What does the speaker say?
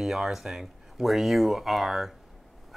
VR thing where you are.